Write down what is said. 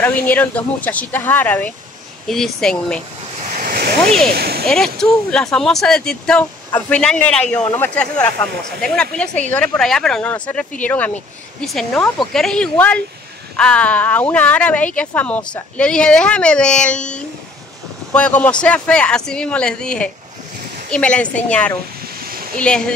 Ahora vinieron dos muchachitas árabes y dícenme, oye, ¿eres tú la famosa de TikTok? Al final no era yo, no me estoy haciendo la famosa. Tengo una pila de seguidores por allá, pero no se refirieron a mí. Dicen, no, porque eres igual a una árabe ahí que es famosa. Le dije, déjame ver, porque como sea fea, así mismo les dije. Y me la enseñaron. Y les